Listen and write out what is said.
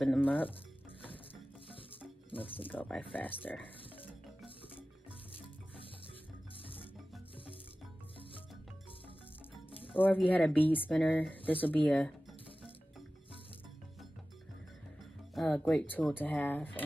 Them up. Makes it go by faster. Or if you had a bead spinner, this would be a great tool to have.